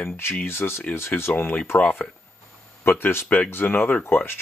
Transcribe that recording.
And Jesus is his only prophet. But this begs another question.